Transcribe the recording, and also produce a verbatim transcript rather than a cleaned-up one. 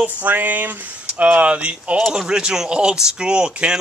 Frame, uh, the all original old school candle.